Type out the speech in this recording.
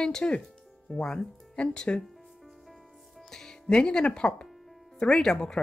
Chain 2, 1 and 2. Then you're going to pop 3 double